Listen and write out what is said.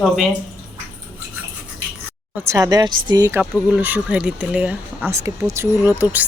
হবে। ছাদে আসছি কাপড়গুলো শুকাই দিতে লেগা। আজকে প্রচুর রোদ উঠছে।